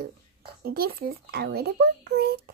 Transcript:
This is our little booklet.